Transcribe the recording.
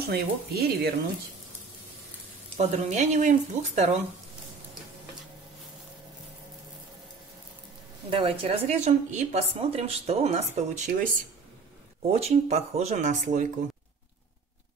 Можно его перевернуть. Подрумяниваем с двух сторон. Давайте разрежем и посмотрим, что у нас получилось. Очень похоже на слойку.